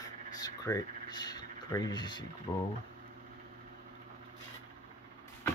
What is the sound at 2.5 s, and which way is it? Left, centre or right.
Speech, centre.